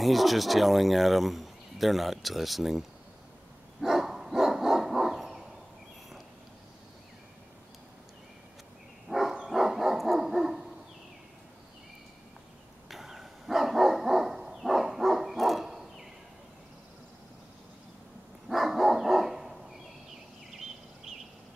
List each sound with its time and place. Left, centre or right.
0.0 s speech: centre
3.8 s dog: centre
9.1 s dog: right
9.5 s dog: centre
12.8 s dog: centre
18.5 s dog: centre